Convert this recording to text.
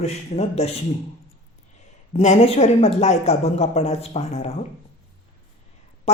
कृष्ण दशमी. ज्ञानेश्वरीमधला एक अभंग आपण आज पाहणार आहोत.